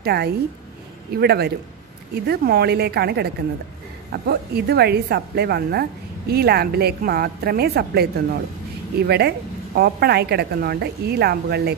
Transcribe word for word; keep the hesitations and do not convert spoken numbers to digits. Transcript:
ആയി ഇവിടെ വരും. ഇത് മോളിലേക്കാണ് കിടക്കുന്നത്. അപ്പോൾ ഇതുവഴി സപ്ലൈ വന്ന് ഈ ലാമ്പിലേക്ക് മാത്രമേ സപ്ലൈ എത്തുന്നുള്ളൂ. ഇവിടെ ഓപ്പൺ ആയി കിടക്കുന്നതുകൊണ്ട് ഈ ലാമ്പുകളിലേക്ക്.